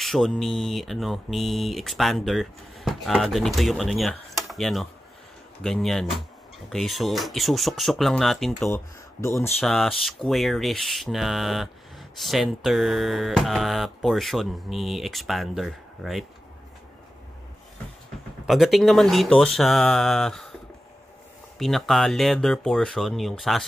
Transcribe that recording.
Ni Xpander, ganito yung ano niya. Yan oh. Ganyan. Okay, so isusuksok lang natin to doon sa squarish na center portion ni Xpander, right? Pagdating naman dito sa pinaka leather portion, yung